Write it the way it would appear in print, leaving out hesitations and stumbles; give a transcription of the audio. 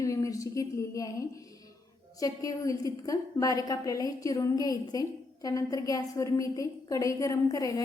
हिरवी मिरची घेतलेली आहे. शक्य होईल तितकं बारीक आपल्याला हे चिरून घ्यायचे. त्यानंतर गॅसवर मी ते कढई गरम करायला.